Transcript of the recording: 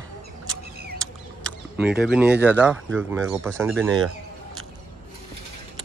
मीठे भी नहीं है ज़्यादा, जो कि मेरे को पसंद भी नहीं है।